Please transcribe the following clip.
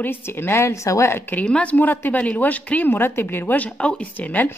استعمال سواء كريمات مرطبة للوجه، كريم مرطب للوجه، أو استعمال.